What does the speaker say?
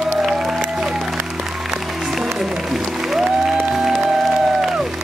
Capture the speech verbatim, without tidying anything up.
Zdanie.